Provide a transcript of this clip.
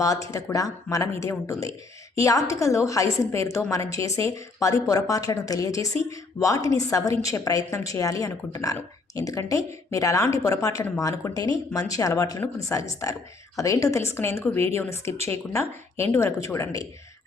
బాధ్యత కూడా మన మీదే ఉంటుంది. ఈ ఆర్టికల్లో హైజిన్ పేరుతో మనం చేసే 10 పొరపాట్లను తెలియజేసి వాటిని సవరించే ప్రయత్నం చేయాలి అనుకుంటున్నాను. ఎందుకంటే మీరు అలాంటి పొరపాట్లను మానుకుంటేనే మంచి అలవాట్లను కొనసాగిస్తారు. అవేంటో తెలుసుకునేందుకు వీడియోను స్కిప్ చేయకుండా ఎండ్ వరకు చూడండి.